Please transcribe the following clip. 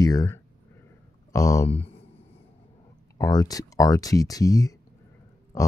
Here, RTT.